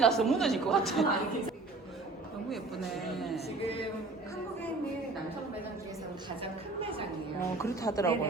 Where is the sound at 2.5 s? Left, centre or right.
Centre.